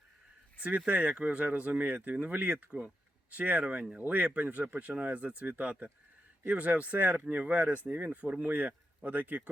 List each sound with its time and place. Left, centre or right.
0.9 s speech: right